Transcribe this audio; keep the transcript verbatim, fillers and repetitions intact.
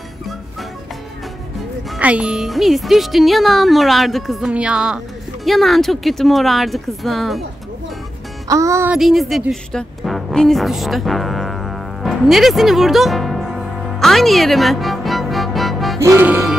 Ay Melis düştün, yanağın morardı kızım ya. Yanağın çok kötü morardı kızım. Aa Deniz de düştü. Deniz düştü. Neresini vurdu? Aynı yere mi?